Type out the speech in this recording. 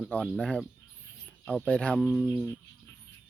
อ่อนๆนะครับ เอาไปทำ